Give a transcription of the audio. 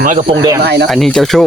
น้อยกระโปรงแดง อันนี้เจ้าโช